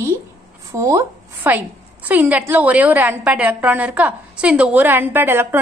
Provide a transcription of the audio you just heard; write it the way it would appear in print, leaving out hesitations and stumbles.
4 5. So இந்த இடத்துல ஒரே ஒரு அன்பேர்ட் எலக்ட்ரான் இருக்கா? ஸோ இந்த ஒரு அன்பேர்ட் எலக்ட்ரான்.